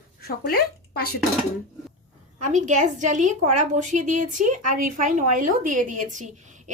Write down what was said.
সকলে পাশে থাকুন। আমি গ্যাস জ্বালিয়ে কড়া বসিয়ে দিয়েছি আর রিফাইন অয়েলও দিয়ে দিয়েছি।